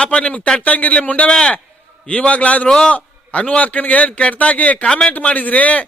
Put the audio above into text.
ಅಪ್ಪ ನಿಮ್ಗೆ ತಟ್ಟಂಗಿರ್ಲಿ ಮುಂಡವೆ. ಇವಾಗ್ಲಾದ್ರೂ ಅನು ಅಕ್ಕನಿಗೆ ಕೆಟ್ಟದಾಗಿ ಕಾಮೆಂಟ್ ಮಾಡಿದ್ರಿ.